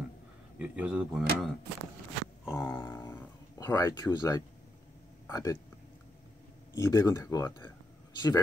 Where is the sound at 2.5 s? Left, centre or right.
Centre.